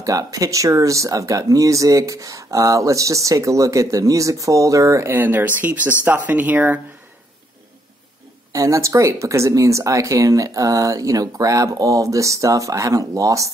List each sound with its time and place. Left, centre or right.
0.0 s speech: right
5.1 s speech: right
8.5 s speech: right